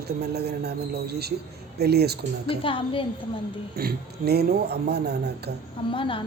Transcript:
మెల్లగా నేను ఆమెను లవ్ చేసి పెళ్లి చేసుకున్నాక. మీ ఫ్యామిలీ ఎంతమంది? నేను, అమ్మ, నాన్న అక్క. అమ్మ, నాన్న.